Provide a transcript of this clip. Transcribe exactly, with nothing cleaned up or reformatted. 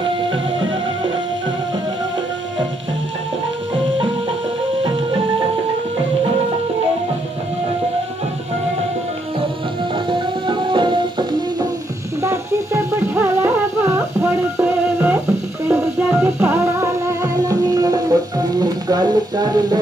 गल कर।